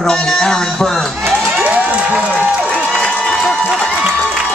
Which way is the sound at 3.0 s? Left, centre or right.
Centre.